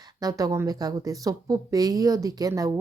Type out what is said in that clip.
ನಾವು ತೊಗೊಬೇಕಾಗುತ್ತೆ. ಸೊಪ್ಪು ಬೇಯೋದಕ್ಕೆ ನಾವು.